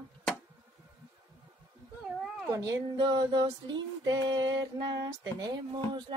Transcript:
Poniendo dos linternas tenemos la